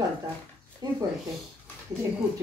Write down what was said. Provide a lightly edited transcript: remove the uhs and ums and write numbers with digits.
Alta, bien fuerte, que se escuche.